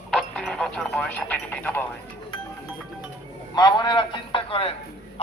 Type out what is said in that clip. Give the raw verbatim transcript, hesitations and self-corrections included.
বত্রিশ বছর বয়সে তিনি বিধবা হয়েছে। মা বোনেরা চিন্তা করেন।